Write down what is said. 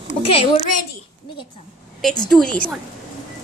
Okay, we're ready. Let me get some. Let's do this. One.